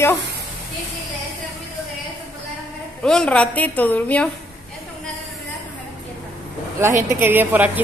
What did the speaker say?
Sí, ese ruido de eso volaron. Un ratito durmió. La gente que vive por aquí.